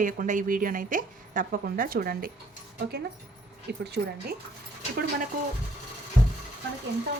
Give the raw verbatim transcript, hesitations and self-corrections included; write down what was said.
చేయకుండా ఈ వీడియోనైతే తప్పకుండా చూడండి, ఓకేనా? ఇప్పుడు చూడండి, ఇప్పుడు మనకు మనకు ఎంత.